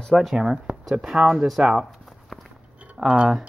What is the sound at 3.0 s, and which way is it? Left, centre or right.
Speech, right.